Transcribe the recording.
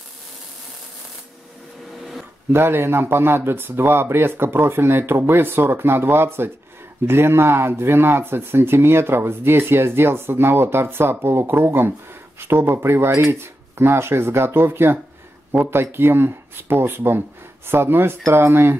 Далее нам понадобится два обрезка профильной трубы 40 на 20, длина 12 сантиметров. Здесь я сделал с одного торца полукругом, чтобы приварить к нашей заготовке вот таким способом. С одной стороны.